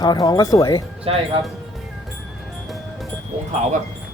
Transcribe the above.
ขาวท้องก็สวย ใช่ครับ วงขาวแบบ